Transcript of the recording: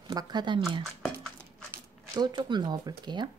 마카다미아 또 조금 넣어볼게요.